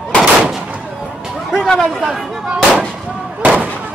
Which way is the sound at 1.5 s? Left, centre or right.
Centre.